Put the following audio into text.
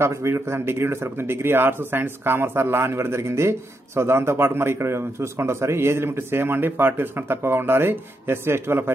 Office degree ఉంటే సరిపోతుంది. Degree arts, science, commerce or law అని ఇవ్వడం జరిగింది. సో దాంతోపాటు మరి ఇక్కడ చూసుకోండి ఒకసారి, age limit same అండి, 40 ఇయర్స్ కంటే తక్కువగా ఉండాలి. ఎస్సీ ఎస్టీ వాళ్ళ 5.